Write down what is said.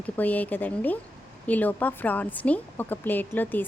ఉడికిపోయాయి కదండి. ఈ లోప ఫ్రాన్స్ని ఒక ప్లేట్లో.